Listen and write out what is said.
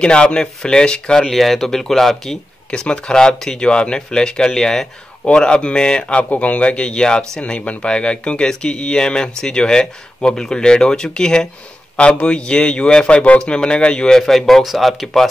लेकिन आपने फ्लैश कर लिया है तो बिल्कुल आपकी किस्मत ख़राब थी जो आपने फ्लैश कर लिया है। और अब मैं आपको कहूँगा कि ये आपसे नहीं बन पाएगा क्योंकि इसकी eMMC जो है वो बिल्कुल डेड हो चुकी है। अब ये UEFI box में बनेगा। UEFI box आपके पास।